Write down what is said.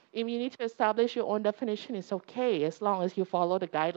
If you need to establish your own definition, it's okay as long as you follow the guidelines.